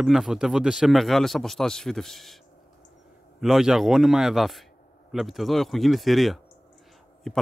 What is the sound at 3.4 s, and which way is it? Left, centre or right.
Speech, centre.